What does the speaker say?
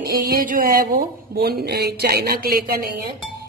ये जो है वो bone China clay का नहीं है।